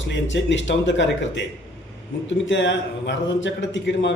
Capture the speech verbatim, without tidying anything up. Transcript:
यांचे निष्ठावंत कार्यकर्ते आहे. मग तुम्ही त्या महाराजांच्याकडे तिकीट माग.